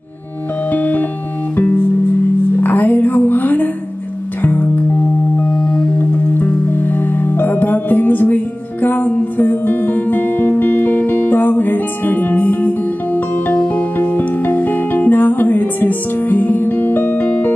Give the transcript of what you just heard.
I don't wanna talk about things we've gone through, though it's hurting me. Now it's history.